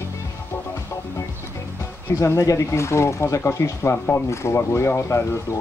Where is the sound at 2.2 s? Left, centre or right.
Left.